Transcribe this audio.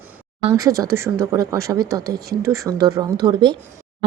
মাংস যত সুন্দর করে কষাবে ততই কিন্তু সুন্দর রং ধরবে।